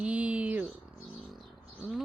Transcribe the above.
І ну,